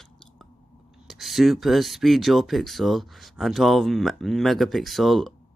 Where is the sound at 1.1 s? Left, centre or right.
Centre.